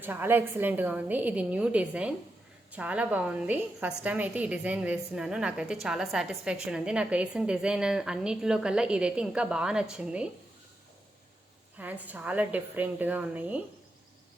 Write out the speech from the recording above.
చాలా ఎక్సలెంట్గా ఉంది. ఇది న్యూ డిజైన్, చాలా బాగుంది. ఫస్ట్ టైం అయితే ఈ డిజైన్ వేస్తున్నాను. నాకైతే చాలా సాటిస్ఫాక్షన్ ఉంది. నాకు వేసిన డిజైన్ అన్నిటిలో కల్లా ఇదైతే ఇంకా బాగా నచ్చింది. హ్యాండ్స్ చాలా డిఫరెంట్గా ఉన్నాయి.